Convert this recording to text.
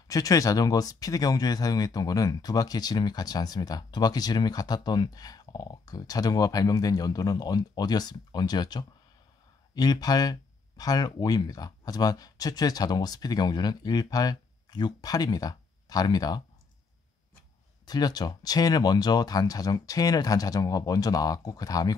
최초의 자전거 스피드 경주에 사용했던 거는 두 바퀴의 지름이 같지 않습니다. 두 바퀴 지름이 같았던 그 자전거가 발명된 연도는 언제였죠? 1885입니다. 하지만 최초의 자전거 스피드 경주는 1868입니다. 다릅니다. 틀렸죠. 체인을 단 자전거가 먼저 나왔고 그 다음이